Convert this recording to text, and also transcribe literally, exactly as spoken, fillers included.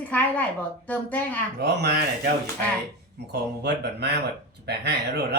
ขายได้บ่เติมแต่งอ่ะ บ่มาแหละเจ้าสิไปของบ่เบิดบัดมาบัดสิไปให้แล้วโลด.